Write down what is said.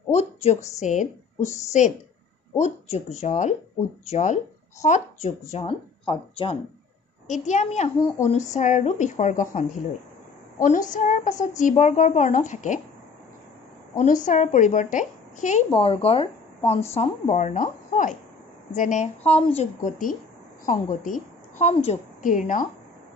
উৎ যোগ ছেদ উচ্ছেদ, উৎ যোগ জল উজ্জ্বল, সৎ যোগ জন সজ্জন। এতিয়া আমি আহোঁ অনুস্বাৰ আৰু বিসৰ্গ সন্ধিলৈ। অনুস্বাৰৰ পাছত যি বৰ্গৰ বৰ্ণ থাকে, অনুস্বাৰৰ পৰিৱৰ্তে সেই বৰ্গৰ পঞ্চম বৰ্ণ হয়। যেনে সম যোগ গতি সংগতি, সম যোগ কীৰ্ণ।